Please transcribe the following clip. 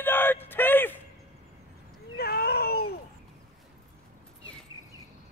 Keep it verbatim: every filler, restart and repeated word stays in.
Their teeth! No!